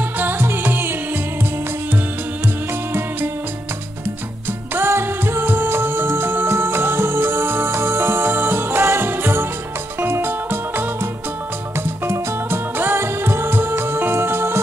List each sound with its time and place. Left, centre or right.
0.2 s music: right
4.7 s music: right